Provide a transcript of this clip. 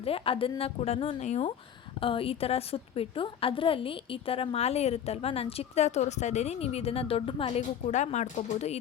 ಅದನ್ನು ಕೂಡ ನೀವು ಈ ಥರ ಸುತ್ತಬಿಟ್ಟು ಅದರಲ್ಲಿ ಈ ಥರ ಮಾಲೆ ಇರುತ್ತಲ್ವ, ನಾನು ಚಿಕ್ಕದಾಗಿ ತೋರಿಸ್ತಾ ಇದ್ದೀನಿ, ನೀವು ಇದನ್ನು ದೊಡ್ಡ ಮಾಲೆಗೂ ಕೂಡ ಮಾಡ್ಕೋಬೋದು. ಈ.